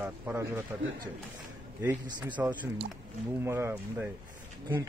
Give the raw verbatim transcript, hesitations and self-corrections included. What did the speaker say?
Пара берип атат депчи. Экинчиси, мисалы үчүн, бул мага мындай кунт.